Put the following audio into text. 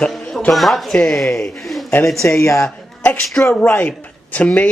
Tomate. And it's a extra ripe tomato.